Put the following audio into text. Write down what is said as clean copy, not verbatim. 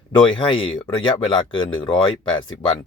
โดยให้ระยะเวลาเกิน 180 วัน